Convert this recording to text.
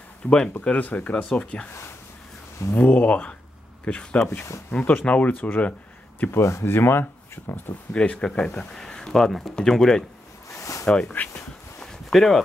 Тюбань, покажи свои кроссовки. Во! Конечно, в тапочках. Ну, то, что на улице уже, типа, зима. Что-то у нас тут грязь какая-то. Ладно, идем гулять. Давай. Вперед!